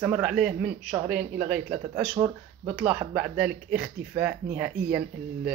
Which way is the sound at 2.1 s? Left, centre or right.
Centre.